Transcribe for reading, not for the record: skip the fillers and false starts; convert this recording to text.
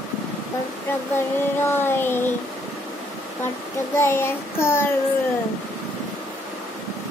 Portugal.